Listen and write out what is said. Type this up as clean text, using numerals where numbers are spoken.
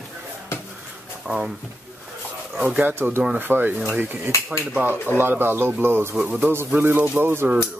Ogato during the fight, you know, he complained about a lot about low blows. Were those really low blows, or